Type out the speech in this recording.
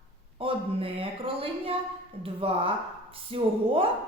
Одне кроленя, два, всього.